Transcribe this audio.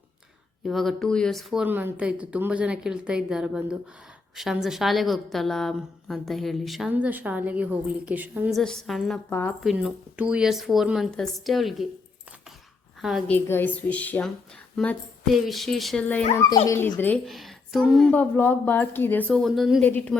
ಇವಾಗ 2 years 4 month ಆಯಿತು. ತುಂಬ ಜನ ಕೇಳ್ತಾ ಇದ್ದಾರೆ ಬಂದು, ಶಂಜ ಶಾಲೆಗೆ ಹೋಗ್ತಲ್ಲ ಅಂತ ಹೇಳಿ. ಶಂಜ ಶಾಲೆಗೆ ಹೋಗಲಿಕ್ಕೆ ಶಂಜ ಸಣ್ಣ ಪಾಪ ಇನ್ನು, 2 ಇಯರ್ಸ್ 4 ಮಂತ್ ಅಷ್ಟೇ ಅವಳಿಗೆ. ಹಾಗೆ ಗೈಸ್ ವಿಷಯ. ಮತ್ತು ವಿಶೇಷ ಎಲ್ಲ ಏನಂತ ಹೇಳಿದರೆ, ತುಂಬ ವ್ಲಾಗ್ ಬಾಕಿ ಇದೆ. ಸೊ ಒಂದೊಂದು ಎಡಿಟ್.